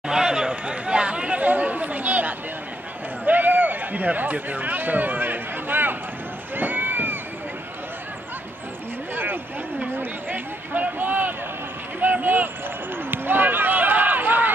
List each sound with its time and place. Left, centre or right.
0.1 s chatter: centre; by 2.3 s right
3.3 s a sound: right
6.5 s rowboat: right
9.1 s a sound: right
12.0 s vehicle: right
12.9 s basketball bounce: right